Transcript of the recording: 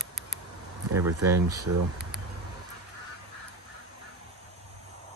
Everything, so.